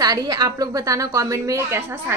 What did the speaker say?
साड़ी है, आप लोग बताना कमेंट में ये कैसा साड़ी।